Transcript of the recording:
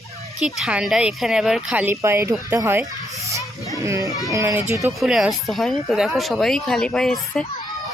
কি ঠান্ডা, এখানে আবার খালি পায়ে ঢুকতে হয়, মানে জুতো খুলে আসতে হয়। তো দেখো সবাই খালি পায়ে এসছে।